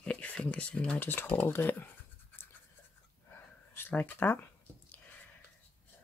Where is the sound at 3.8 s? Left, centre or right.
Left.